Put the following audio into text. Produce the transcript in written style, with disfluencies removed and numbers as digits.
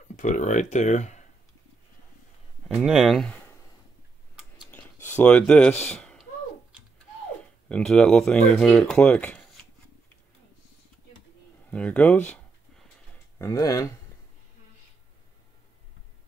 Put it right there. And then slide this into that little thing. You hear it click. There it goes. And then